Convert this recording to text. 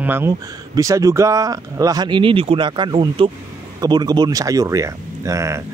Mangu. Bisa juga lahan ini digunakan untuk kebun-kebun sayur ya. Nah.